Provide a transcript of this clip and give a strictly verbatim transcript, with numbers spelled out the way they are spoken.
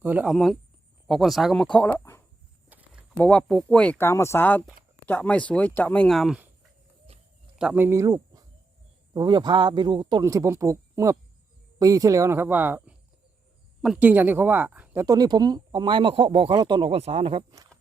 ก็เลยเอามา ออกพรรษาก็มาเคาะแล้ว บอกว่าปลูกกล้วยกลางพรรษาจะไม่สวยจะไม่งาม จะไม่มีลูก ผมจะพาไปดูต้นที่ผมปลูกเมื่อ ปีที่แล้วนะครับว่า มันจริงอย่างที่เขาว่า แต่ต้นนี้ผมเอาไม้มาเคาะบอกเขาแล้วตอนออกพรรษานะครับ